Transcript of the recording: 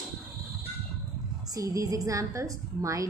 See these examples. My